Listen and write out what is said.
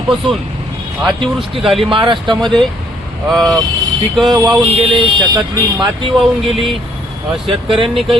पासून अतिवृष्टी झाली महाराष्ट्रामध्ये, पिकं वाहून गेले, शेतातली माती वाहून गेली, शेतकऱ्यांनी काही.